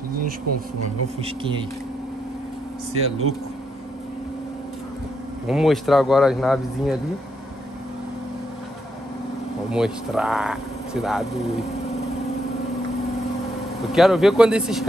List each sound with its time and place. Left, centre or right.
1.2 s speech: centre
2.9 s speech: right
5.5 s speech: centre
9.7 s speech: centre
13.9 s speech: centre